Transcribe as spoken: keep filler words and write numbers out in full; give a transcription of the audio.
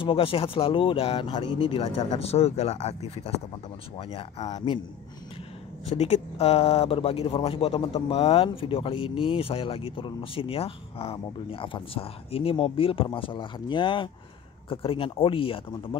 Semoga sehat selalu dan hari ini dilancarkan segala aktivitas teman-teman semuanya. Amin. Sedikit uh, berbagi informasi buat teman-teman. Video kali ini saya lagi turun mesin ya, uh, mobilnya Avanza. Ini mobil permasalahannya kekeringan oli ya teman-teman.